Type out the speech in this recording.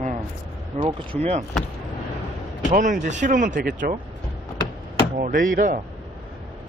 이렇게 주면 저는 이제 실으면 되겠죠. 레이라.